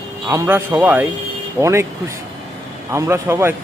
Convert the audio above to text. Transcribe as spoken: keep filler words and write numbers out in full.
আমরা সবাই অনেক খুশি, আমরা সবাই।